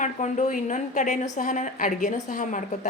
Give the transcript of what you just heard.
ಮಾಡಿಕೊಂಡು ಇನ್ನೊಂದು ಕಡೆಯೂ ಸಹ ನಾನು ಅಡುಗೆನೂ ಸಹ ಮಾಡ್ಕೋತಾ.